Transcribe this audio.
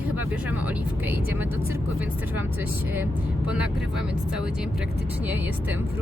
Chyba bierzemy Oliwkę i idziemy do cyrku, więc też Wam coś ponagrywam, więc cały dzień praktycznie jestem w